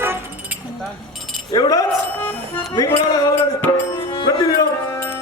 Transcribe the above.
एवढंच मी कोणाला घाबरत नाही. प्रतिनिरोप.